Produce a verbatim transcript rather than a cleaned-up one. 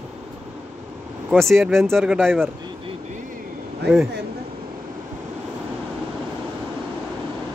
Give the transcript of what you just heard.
Koshi एडभेन्चरको driver. A.